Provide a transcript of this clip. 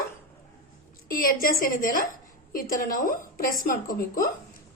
ಈ ಎಡ್ಜಸ್ ಏನಿದೆಯಲ್ಲ, ಈ ಥರ ನಾವು ಪ್ರೆಸ್ ಮಾಡ್ಕೋಬೇಕು.